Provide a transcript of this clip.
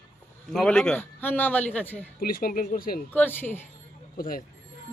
নাবালিকা? হ্যাঁ, নাবালিক আছে। পুলিশ কমপ্লেন করছেন? করছি। কোথায়?